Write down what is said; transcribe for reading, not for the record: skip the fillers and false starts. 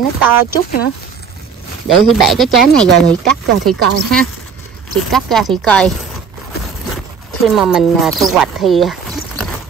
Nó to chút nữa. Để thì bẻ cái trái này rồi thì cắt ra thì coi ha. Thì cắt ra thì coi. Khi mà mình thu hoạch thì.